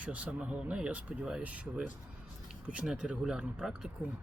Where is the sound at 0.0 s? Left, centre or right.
Centre.